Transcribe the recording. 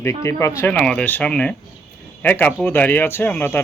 দেখতেই পাচ্ছেন আমাদের সামনে এক আপু দাঁড়িয়ে আছে, আমরা তার